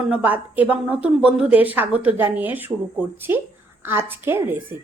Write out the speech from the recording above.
ধন্যবাদ এবং নতুন বন্ধুদের স্বাগত জানিয়ে শুরু করছি আজকের রেসিপি।